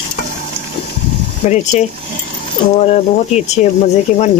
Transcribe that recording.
बड़े अच्छे और बहुत ही अच्छे मज़े के बन।